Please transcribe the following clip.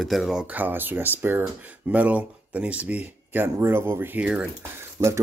That at all costs. We got spare metal that needs to be gotten rid of over here and left.